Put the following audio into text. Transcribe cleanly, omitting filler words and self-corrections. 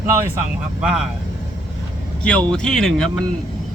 เล่าให้ฟังครับว่า เกี่ยวที่หนึ่งครับมัน